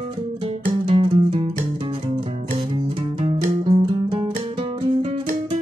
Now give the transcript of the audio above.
(no speech)